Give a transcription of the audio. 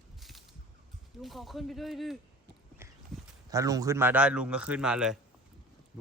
ลุงขอขึ้นไปด้วยดิ ถ้าลุงขึ้นมาได้ลุงก็ขึ้นมาเลย